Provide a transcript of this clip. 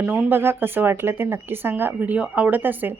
बनवून बघा, कसं वाटलं ते नक्की सांगा. व्हिडिओ आवडत असेल.